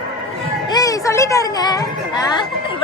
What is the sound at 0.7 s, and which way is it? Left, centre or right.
A woman's voice, centre.